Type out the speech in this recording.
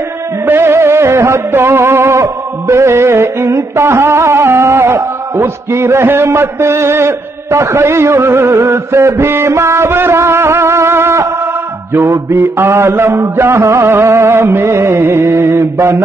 बेहदो बे इंतहा, उसकी रहमत तखय्युल से भी मावरा। जो भी आलम जहां में बना।